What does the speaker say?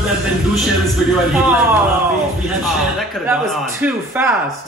That then do share this video and hit like on our page. We have shared. That could have gone on. That was too fast.